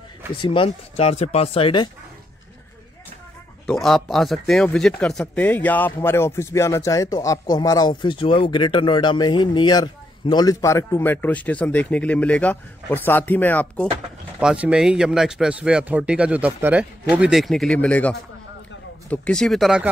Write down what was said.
इसी मंथ 4 से 5 साइड है, तो आप आ सकते हैं और विजिट कर सकते हैं। या आप हमारे ऑफिस भी आना चाहें तो आपको हमारा ऑफिस जो है वो ग्रेटर नोएडा में ही near Knowledge Park to metro station देखने के लिए मिलेगा। और साथ ही में आपको पास में ही यमुना एक्सप्रेसवे अथॉरिटी का जो दफ्तर है वो भी देखने के लिए मिलेगा। तो किसी भी तरह का।